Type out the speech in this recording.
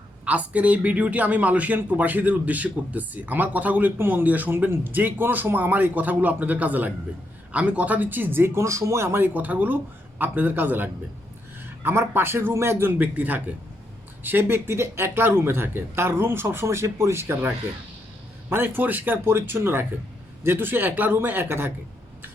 আজকের এই ভিডিওটি আমি মালয়েশিয়ান প্রবাসীদের উদ্দেশ্যে করতেছি। আমার কথাগুলো একটু মন দিয়ে শুনবেন, যে কোনো সময় আমার এই কথাগুলো আপনাদের কাজে লাগবে। আমি কথা দিচ্ছি, যে কোনো সময় আমার এই কথাগুলো আপনাদের কাজে লাগবে। আমার পাশের রুমে একজন ব্যক্তি থাকে, সে ব্যক্তিটা একলা রুমে থাকে। তার রুম সবসময় সে পরিষ্কার রাখে, মানে পরিষ্কার পরিচ্ছন্ন রাখে, যেহেতু সে একলা রুমে একা থাকে।